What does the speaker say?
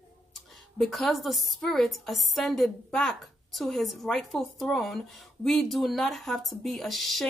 Because the Spirit ascended back to his rightful throne, we do not have to be ashamed.